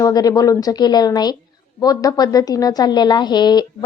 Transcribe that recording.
वगैरे बलूनचं केलेलं नाही, बौद्ध पद्धतीनं चाललेलं आहे.